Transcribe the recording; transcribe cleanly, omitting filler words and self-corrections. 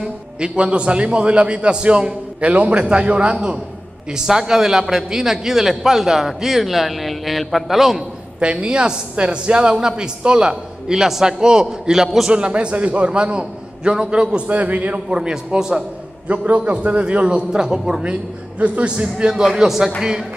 Y cuando salimos de la habitación, el hombre está llorando y saca de la pretina aquí de la espalda, aquí en el pantalón, tenía terciada una pistola y la sacó y la puso en la mesa y dijo: hermano, yo no creo que ustedes vinieron por mi esposa, yo creo que a ustedes Dios los trajo por mí. Yo estoy sintiendo a Dios aquí.